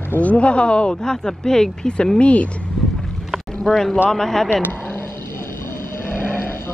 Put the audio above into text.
Whoa, that's a big piece of meat. We're in llama heaven.